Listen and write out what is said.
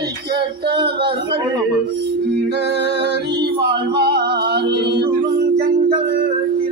கேட்டவர்கள் ஈடேறி வாழ்வாரே. செங்கல்.